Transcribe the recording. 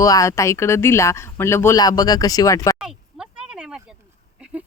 ताईकडं दिला, म्हणलं बोला बघा कशी वाट. मस्त आहे का नाही मज्जा तुमची?